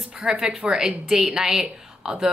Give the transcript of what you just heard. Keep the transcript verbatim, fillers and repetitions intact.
It's perfect for a date night, although